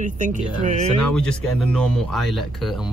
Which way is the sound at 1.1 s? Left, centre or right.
Centre.